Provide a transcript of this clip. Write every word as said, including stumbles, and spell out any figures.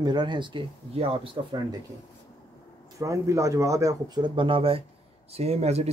Mirror हैं इसके। ये आप इसका फ्रंट देखें, फ्रंट भी लाजवाब है, खूबसूरत बना हुआ है, same as it.